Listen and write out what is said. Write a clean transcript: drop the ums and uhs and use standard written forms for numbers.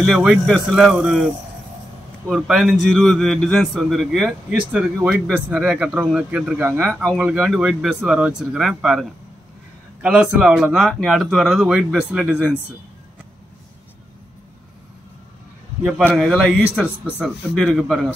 இதுலேயே ஒயிட் பேஸில் ஒரு 15-20 டிசைன்ஸ் வந்திருக்கு. ஈஸ்டருக்கு ஒயிட் பேஸ் நிறையா கட்டுறவங்க கேட்டிருக்காங்க, அவங்களுக்காண்டி ஒயிட் பேஸ் வர வச்சிருக்கிறேன் பாருங்கள். கலர்ஸில் அவ்வளோதான். நீ அடுத்து வர்றது ஒயிட் பேஸில் டிசைன்ஸு. இங்கே பாருங்கள், இதெல்லாம் ஈஸ்டர் ஸ்பெஷல் எப்படி இருக்குது பாருங்கள்.